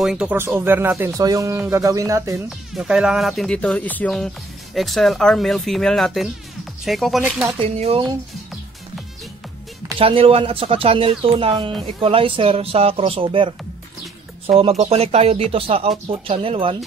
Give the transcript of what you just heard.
Going to crossover natin. So yung gagawin natin, yung kailangan natin dito is yung XLR male female natin. So i-connect natin yung channel 1 at saka channel 2 ng equalizer sa crossover. So magko-connect tayo dito sa output channel 1.